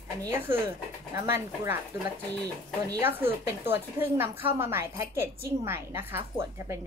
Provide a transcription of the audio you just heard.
อันนี้ก็คือน้ำมันกุหลาบตุรกี ตัวนี้ก็คือเป็นตัวที่เพิ่งนำเข้ามาใหม่แพ็กเกจจิ้งใหม่นะคะ ขวดจะเป็น